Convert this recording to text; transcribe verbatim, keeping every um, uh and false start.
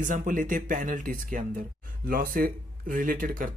Example लेते हैं penalties के अंदर, लॉ से रिलेटेड करते।